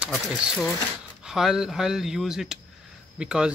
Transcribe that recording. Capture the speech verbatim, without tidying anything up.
Okay, so I'll I'll use it because.